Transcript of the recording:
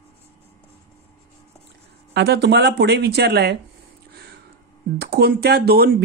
आता तुम्हाला पुढे विचारलंय, कोणत्या दोन